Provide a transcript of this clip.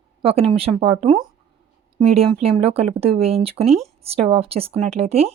ఒక నిమిషం పాటు మీడియం ఫ్లేమ్లో కలుపుతూ వేయించుకుని స్టవ్ ఆఫ్ చేసుకున్నట్లయితే.